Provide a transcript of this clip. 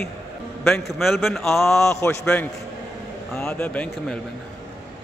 بنك ملبن، خوش بنك هذا، بنك ملبن.